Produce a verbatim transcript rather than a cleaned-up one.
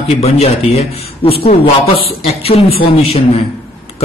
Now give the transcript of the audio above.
आपकी बन जाती है उसको वापस एक्चुअल इंफॉर्मेशन में।